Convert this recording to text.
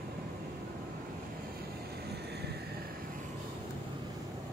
(no speech)